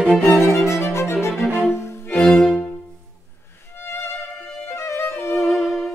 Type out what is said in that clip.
(no speech)